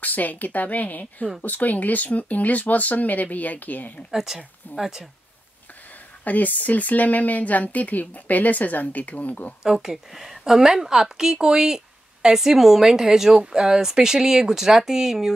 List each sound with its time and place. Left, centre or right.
0.0 s speech: left
4.1 s a woman's voice: centre
6.2 s speech: left
9.6 s a woman's voice: centre